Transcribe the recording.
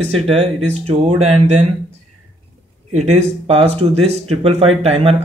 Capacitor, it is stored and then it is passed to this 555 timer.